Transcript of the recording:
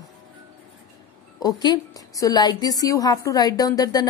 Okay, so like this you have to write down that the